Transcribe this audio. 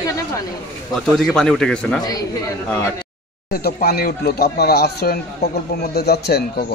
তো ওইদিকে পানি উঠে গেছে না? তো পানি উঠলো, তো আপনারা আশ্রয়ন প্রকল্পের মধ্যে যাচ্ছেন কখন?